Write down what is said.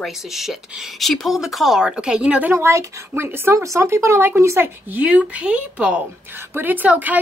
Racist shit. She pulled the card. Okay, you know, they don't like when some people don't like when you say, you people. But it's okay.